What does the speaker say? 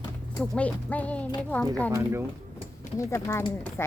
สุกไม่พร้อมกัน นี่สะพานรุ้ง นี่สะพานสาย